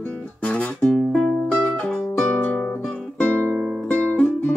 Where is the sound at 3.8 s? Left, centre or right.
Centre.